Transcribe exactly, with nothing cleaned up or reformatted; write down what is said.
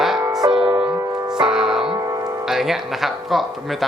และสอง สามอะไรเงี้ยนะครับ ก็เป็นไปตาม